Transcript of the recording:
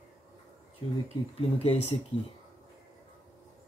Deixa eu ver que pino que é esse aqui.